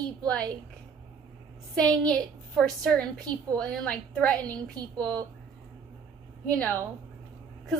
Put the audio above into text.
Like saying it for certain people and then like threatening people, you know, because